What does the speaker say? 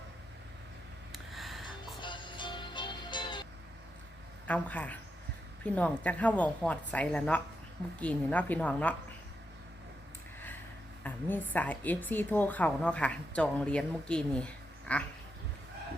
เอาค่ะ พี่น้องจักเฮาเว้าฮอดไสละเนาะเมื่อกี้นี่เนาะพี่น้องเนาะ มีสาย FC โทรเข้าเนาะค่ะ จองเหรียญเมื่อกี้นี่อ่ะ